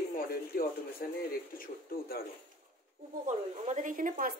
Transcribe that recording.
এই মডেলটি অটোমেশনের একটি ছোট্ট উদাহরণ। উপকরণ আমাদের এখানে 5।